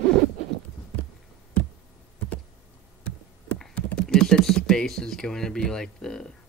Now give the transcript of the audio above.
They said space is going to be like the